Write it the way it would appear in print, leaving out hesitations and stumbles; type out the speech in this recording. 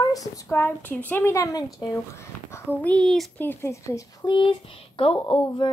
Subscribe to Sammy Diamond 2, please, please, please, please, please go over.